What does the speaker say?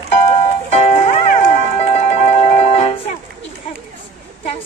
Ja. Schau, ich hab das.